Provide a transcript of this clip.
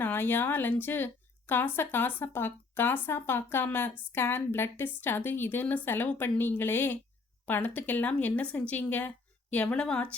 நாயா அலைஞ்சு காசை காசா பார்க்காம scan, blood test அது இதுன்னு செலவு பண்ணீங்களே, பணத்துக்கெல்லாம் என்ன செஞ்சீங்க? எவ்வளவு ஆச்சு?